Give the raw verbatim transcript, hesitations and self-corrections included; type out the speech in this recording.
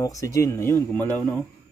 Oxygen. Ayun, gumalaw na oh.